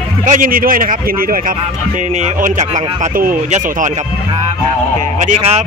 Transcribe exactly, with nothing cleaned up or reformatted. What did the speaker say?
ก็ยินดีด้วยนะครับ ยินดีด้วยครับนี่นี่โอนจากบางปาตู้ยโสธรครับ ครับ โอเคสวัสดีครับ